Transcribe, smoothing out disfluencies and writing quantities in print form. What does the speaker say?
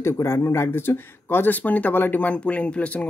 त्यो कुराहरू पनि राख्दैछु। कजेस पनि तपाईँलाई डिमान्ड पुल इन्फ्लेसन।